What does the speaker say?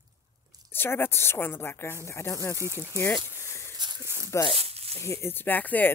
Sorry about the squirrel in the background. I don't know if you can hear it, but it's back there.